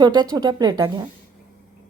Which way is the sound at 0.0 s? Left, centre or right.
Centre.